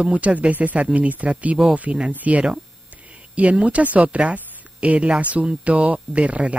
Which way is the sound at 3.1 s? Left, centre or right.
Right.